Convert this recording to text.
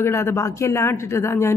ഇടാതെ ബാക്കിയെല്ലാം ഇട്ടിട്ട് ഞാൻ.